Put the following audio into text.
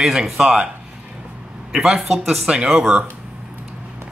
Amazing thought. If I flip this thing over,